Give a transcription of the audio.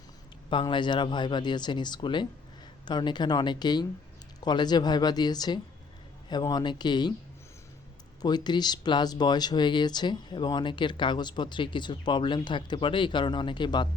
বাংলায় যারা ভাইবা দিয়েছেন স্কুলে, কারণ এখানে অনেকেই কলেজে ভাইবা দিয়েছে এবং অনেকেই 35+ বয়স হয়ে গিয়েছে এবং অনেকের কাগজপত্রে কিছু প্রবলেম থাকতে পারে, এই কারণে অনেকেই বাদ।